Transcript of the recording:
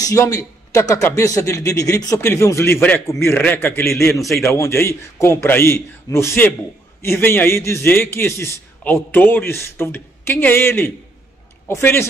Esse homem está com a cabeça dele de gripe só porque ele vê uns livrecos, mirreca que ele lê, não sei de onde aí, compra aí no sebo, e vem aí dizer que esses autores estão... Quem é ele? Ofereça.